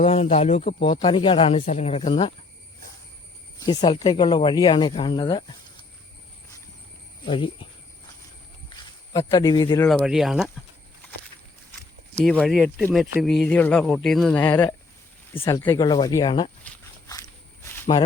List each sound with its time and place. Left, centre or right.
0.0 s speech: left
3.8 s speech: centre
7.3 s speech: left
8.7 s cricket: centre
9.8 s speech: centre
12.1 s speech: centre
15.4 s speech: centre
16.6 s walk: centre